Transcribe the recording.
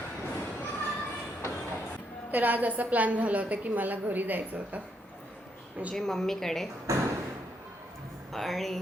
तर आज असा प्लॅन झाला होता की मला घरी जायचं होतं, म्हणजे मम्मीकडे. आणि